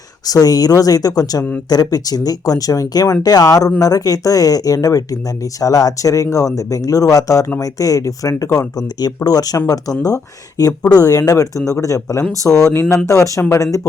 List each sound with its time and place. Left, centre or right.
0.3 s speech: left
12.7 s speech: left
13.1 s speech: left